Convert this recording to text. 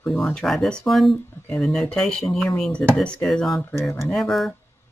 If we want to try this one, okay, the notation here means that this goes on forever and ever.